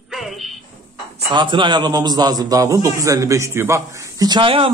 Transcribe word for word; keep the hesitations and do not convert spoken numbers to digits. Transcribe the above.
Beş. Saatini ayarlamamız lazım daha bunun. dokuz elli beş diyor. Bak hikaye.